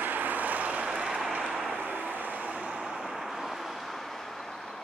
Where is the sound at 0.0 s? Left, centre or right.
Right.